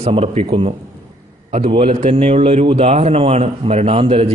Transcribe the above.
സമർപ്പിക്കുന്നു. അതുപോലെ തന്നെയുള്ളൊരു ഉദാഹരണമാണ് മരണാന്തര.